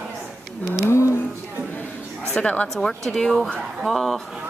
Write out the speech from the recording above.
Still got lots of work to do. Oh.